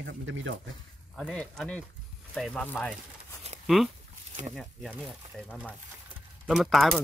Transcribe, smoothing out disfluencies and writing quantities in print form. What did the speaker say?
ครับมันจะมีดอกไหม อันนี้เตะมาใหม่ หืม เนี่ยอย่างนี้เตะมาใหม่ แล้วมันตายป่ะ?